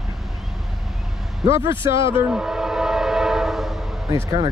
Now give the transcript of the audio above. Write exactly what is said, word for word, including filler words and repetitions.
Norfolk Southern. It's kind of